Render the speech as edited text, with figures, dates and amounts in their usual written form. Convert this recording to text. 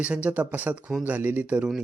पोलिसांच्या तपासात खून झालेली तरुणी.